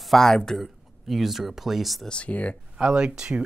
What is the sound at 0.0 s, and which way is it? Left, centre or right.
Speech, centre.